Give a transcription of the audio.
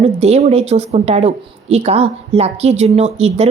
దేవుడే చూసుకుంటాడు. ఇక లక్కీ జున్ను ఇద్దరు.